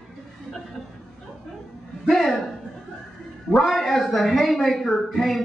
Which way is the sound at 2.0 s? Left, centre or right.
Centre.